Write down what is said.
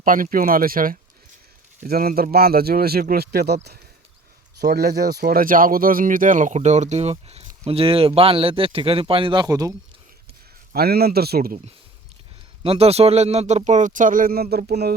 पाणी पिऊन आले शेळ्या. त्याच्यानंतर बांधाच्या वेळेस एक वेळेस पेतात. सोडायच्या अगोदरच मी त्यांना खुट्यावरती म्हणजे बांधल्या त्याच ठिकाणी पाणी दाखवतो आणि नंतर सोडतो. नंतर सोडल्यानंतर परत चारल्यानंतर पुन्हा.